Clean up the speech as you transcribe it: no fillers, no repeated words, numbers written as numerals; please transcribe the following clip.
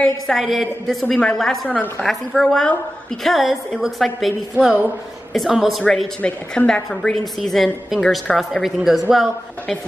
Excited. This will be my last run on Klassie for a while because it looks like Baby Flo is almost ready to make a comeback from breeding season. Fingers crossed everything goes well. If